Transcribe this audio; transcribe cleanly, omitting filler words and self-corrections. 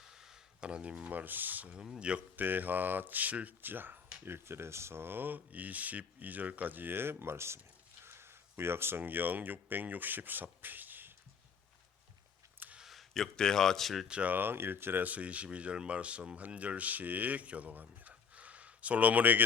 하나님 말씀 역대하 7장 1절에서 22절까지의 말씀입니다. 구약성경 664페이지 역대하 7장 1절에서 22절 말씀 한 절씩 교독합니다. 솔로몬에게.